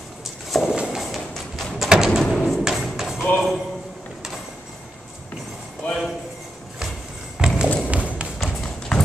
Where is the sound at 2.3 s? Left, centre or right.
Centre.